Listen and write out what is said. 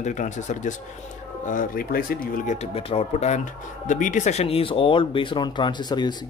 Transistor, just replace it, you will get a better output. And the BT section is all based on transistor. You